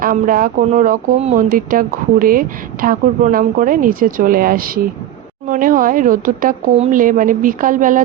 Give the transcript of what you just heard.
আমরা কোনো রকম মন্দিরটা ঘুরে ঠাকুর প্রণাম করে নিচে চলে আসি। মনে হয় রোদ্দুরটা কমলে, মানে বিকালবেলা।